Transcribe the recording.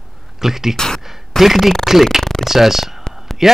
Clickety, clickety click, it says. Yeah.